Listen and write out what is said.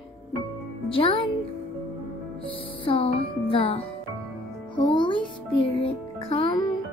John saw the Holy Spirit come.